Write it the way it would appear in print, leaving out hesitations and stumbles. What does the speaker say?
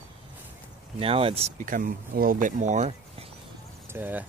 Now it's become a little bit more to